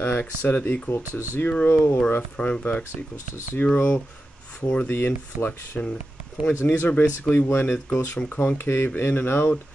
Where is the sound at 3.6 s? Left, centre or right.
Left.